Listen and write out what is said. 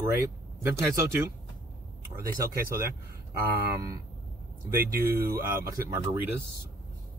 Great. They have queso too. They sell queso there. They do, like I said, margaritas.